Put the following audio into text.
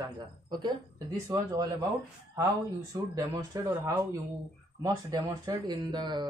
Okay, so this was all about how you should demonstrate or how you must demonstrate in the